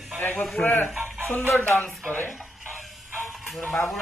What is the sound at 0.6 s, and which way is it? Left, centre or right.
Speech, left.